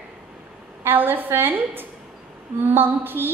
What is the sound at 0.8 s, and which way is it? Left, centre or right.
A woman's voice, right.